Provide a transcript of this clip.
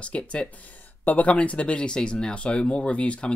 I skipped it. But we're coming into the busy season now, so more reviews coming.